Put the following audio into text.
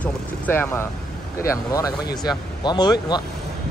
Cho một chiếc xe mà cái đèn của nó này các bác nhìn xem quá mới đúng không ạ?